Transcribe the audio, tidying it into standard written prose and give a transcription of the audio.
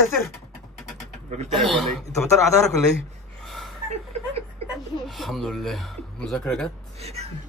الراجل تعب ولا إيه؟ انت بتطرقع ظهرك ولا إيه؟ الحمد لله. المذاكرة جت.